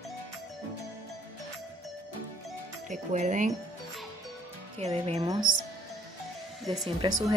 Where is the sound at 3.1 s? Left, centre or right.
Right.